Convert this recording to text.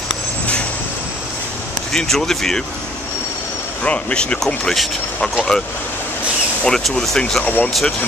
Did you enjoy the view? Right, mission accomplished. I got one or two of the things that I wanted, and